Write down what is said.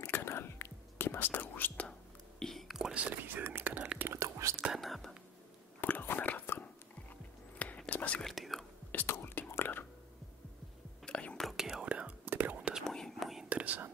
Mi canal que más te gusta y cuál es el vídeo de mi canal que no te gusta nada, por alguna razón. Es más divertido esto último, claro. Hay un bloque ahora de preguntas muy, muy interesantes.